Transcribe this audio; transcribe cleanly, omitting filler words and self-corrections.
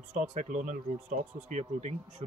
Stocks है, clonal root stocks, उसकी uprooting शुरू।